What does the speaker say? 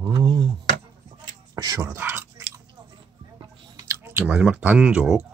시원하다. 마지막 단족.